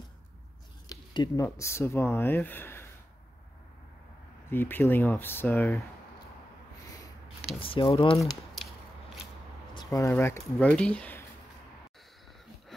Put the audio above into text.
Did not survive the peeling off, so that's the old one. It's Rhino Rack Roadie.